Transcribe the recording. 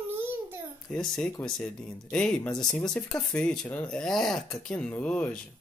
Lindo. Eu sei que você é lindo. Ei, mas assim você fica feio, tirando. Eca, que nojo.